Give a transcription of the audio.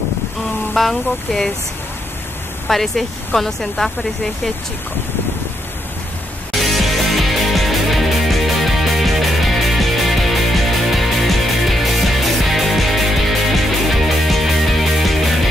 Un banco que es, parece, cuando sentás parece que es chico.